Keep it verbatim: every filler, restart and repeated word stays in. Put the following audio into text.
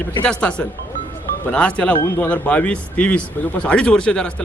पेक्षा जास्त असेल, पण आज त्याला होऊन दोन हजार बावीस तेवीस म्हणजे जवळपास अडीच वर्ष त्या रस्त्याला.